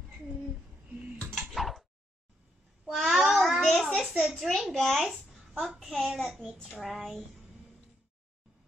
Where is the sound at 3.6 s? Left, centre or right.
Centre.